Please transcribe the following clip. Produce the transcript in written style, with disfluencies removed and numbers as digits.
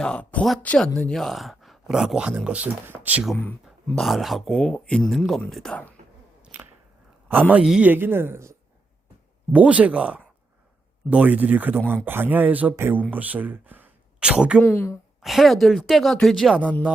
보았지 않느냐라고 하는 것을 지금 말하고 있는 겁니다. 아마 이 얘기는 모세가 너희들이 그동안 광야에서 배운 것을 적용해야 될 때가 되지 않았나.